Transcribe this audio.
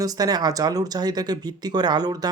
স্থানে আজ আলুর চাহিদাকে ভিত্তি করে আলুর দাম।